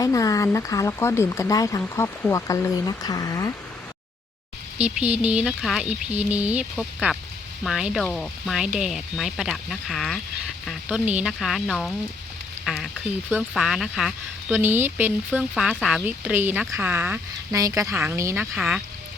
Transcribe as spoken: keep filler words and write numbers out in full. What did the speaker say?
นานนะคะ แล้วก็ดื่มกันได้ทั้งครอบครัวกันเลยนะคะ อี พี นี้นะคะ อี พี นี้พบกับไม้ดอก ไม้แดด ไม้ประดับนะคะ ต้นนี้นะคะน้อง อ่าคือเฟื่องฟ้านะคะ ตัวนี้เป็นเฟื่องฟ้าสาวิตรีนะคะ ในกระถางนี้นะคะ